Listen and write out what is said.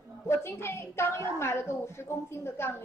我今天刚又买了个50公斤的杠铃。